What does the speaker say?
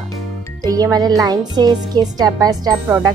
तो ये मैंने लाइन से इसके step by step product.